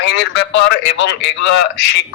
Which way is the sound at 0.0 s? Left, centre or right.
Left.